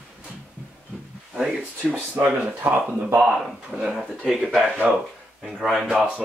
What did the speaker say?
I think it's too snug on the top and the bottom. I'm gonna have to take it back out and grind off some.